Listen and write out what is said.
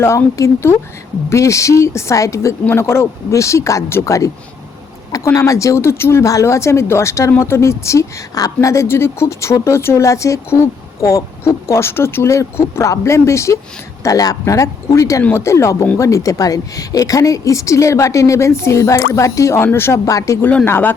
Long কিন্তু বেশি side effect, মনে করো বেশি কার্যকারী। এখন আমার যেহেতু চুল ভালো আছে, আমি 10টার মতো নিচ্ছি। আপনাদের যদি খুব ছোট চুল আছে, খুব খুব কষ্ট, চুলের খুব প্রবলেম বেশি, তাহলে আপনারা 20টার মধ্যে লবঙ্গ নিতে পারেন। এখানে স্টিলের বাটি নেবেন, সিলভারের বাটি, অন্য সব বাটিগুলো নেওয়া।